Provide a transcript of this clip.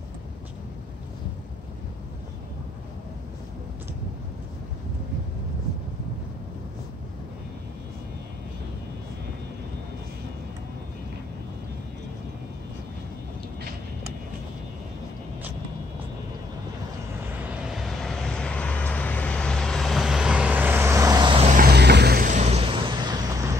(no speech)